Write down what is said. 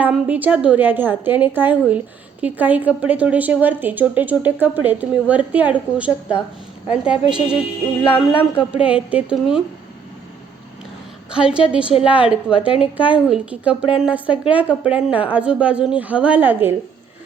लांबीच्या दोऱ्या घ्या. त्याने काय होईल की काही कपडे थोडेसे वरती, छोटे छोटे कपडे तुम्ही वरती अडकवू शकता आणि त्यापेक्षा जे लांब लांब कपडे आहेत ते तुम्ही खालच्या दिशेला अडकवा. त्याने काय होईल की कपड्यांना, सगळ्या कपड्यांना आजूबाजूनी हवा लागेल.